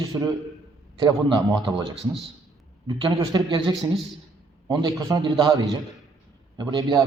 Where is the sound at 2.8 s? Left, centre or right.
Centre.